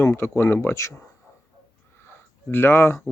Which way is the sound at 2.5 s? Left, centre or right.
Left.